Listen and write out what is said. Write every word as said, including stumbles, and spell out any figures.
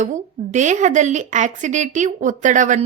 ದೇಹದಲ್ಲಿ ಆಕ್ಸಿಡೇಟಿವ್ ಒತ್ತಡವನ್ನು.